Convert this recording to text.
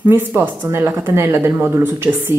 Mi sposto nella catenella del modulo successivo.